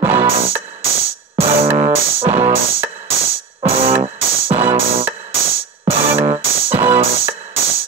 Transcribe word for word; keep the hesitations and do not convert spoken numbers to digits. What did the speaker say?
(no speech)